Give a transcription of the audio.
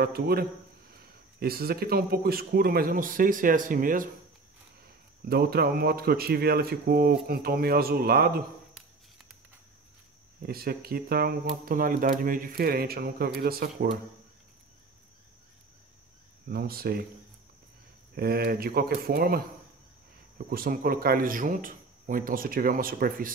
Esses aqui estão um pouco escuro, mas eu não sei se é assim mesmo. Da outra moto que eu tive, ela ficou com um tom meio azulado. Esse aqui tá uma tonalidade meio diferente, eu nunca vi dessa cor. Não sei. De qualquer forma, eu costumo colocar eles junto, ou então se eu tiver uma superfície